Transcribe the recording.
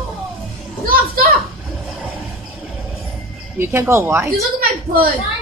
No, stop! You can go white. Dude, look at my butt.